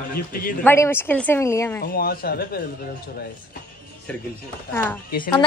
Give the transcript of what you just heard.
बड़ी मुश्किल से मिली हमें। हम वहाँ से आ रहे पैदल पैदल चौराहे से, सर्किल से। हाँ। हम।